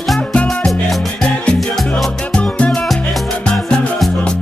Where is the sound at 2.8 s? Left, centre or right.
Centre.